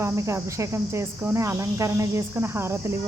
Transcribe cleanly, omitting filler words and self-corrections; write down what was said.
స్వామికి అభిషేకం చేసుకొని అలంకరణ చేసుకొని హారతులు.